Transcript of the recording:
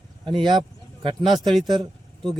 आणि या घटनास्थळी तर तो.